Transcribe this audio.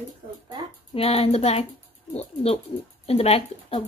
Yeah, in the back of.